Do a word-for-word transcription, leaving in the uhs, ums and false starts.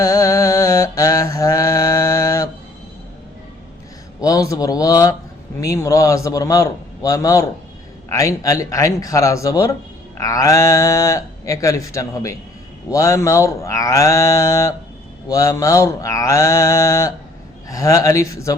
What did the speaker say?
আহা। ওয়াও জবর ওয়া, মিম র জবর মার, ওয়া মার, আইন আলি আইন খারা জবর আ, এক আলিফ টান হবে। ওয়া মার আ, ওয়া মার আ, হা আলিফ।